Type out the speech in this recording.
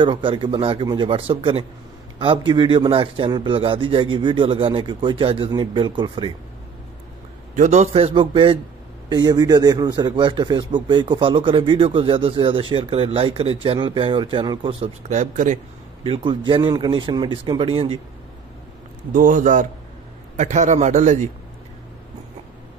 करके बना के मुझे व्हाट्सअप करें, आपकी वीडियो बना के चैनल पर लगा दी जाएगी। वीडियो लगाने के कोई चार्जेस नहीं, बिल्कुल फ्री। जो दोस्त फेसबुक पेज पे ये वीडियो देख रहे हैं उनसे रिक्वेस्ट है फेसबुक पेज को फॉलो करें, वीडियो को ज़्यादा से ज़्यादा शेयर करें, लाइक करें, चैनल पे आएँ और चैनल को सब्सक्राइब करें। बिल्कुल जेन्युइन कंडीशन में डिस्कें पड़ी हैं जी। 2018 मॉडल है जी।